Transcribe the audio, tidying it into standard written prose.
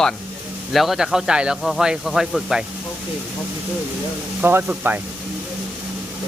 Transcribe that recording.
ก่อน แล้วก็จะเข้าใจแล้วค่อยๆค่อยๆฝึกไป เขาเก่งคอมพิวเตอร์อยู่แล้วนะ ค่อยๆฝึกไป